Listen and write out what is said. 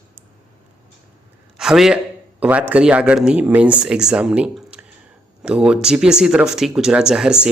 હવે વાત કરીએ આગળની મેન્સ એક્ઝામની, તો જીપીએસસી તરફથી ગુજરાત જાહેર સેવા.